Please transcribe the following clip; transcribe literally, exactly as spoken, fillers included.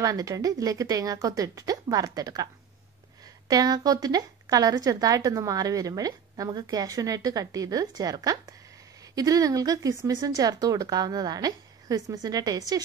വന്നിട്ടുണ്ട്. ഇതിലേക്ക് തേങ്ങാക്കൊത്ത് ഇട്ടിട്ട് വറുത്തെടുക്കാം. തേങ്ങാക്കൊത്തിന്റെ കളറ് ചെറുതായിട്ടൊന്ന് മാറി വരുമ്പോൾ നമുക്ക് cashew nut cut ചെയ്ത് ചേർക്കാം. ഇതിൽ നിങ്ങൾക്ക് കിസ്മിസും ചേർത്ത് കൊടുക്കാവുന്നതാണ്. കിസ്മിസിന്റെ ടേസ്റ്റ്.